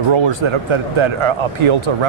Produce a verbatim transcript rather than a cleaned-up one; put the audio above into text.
Rollers that, that, that appeal to